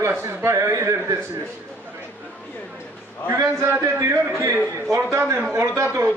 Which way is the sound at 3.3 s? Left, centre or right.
Right.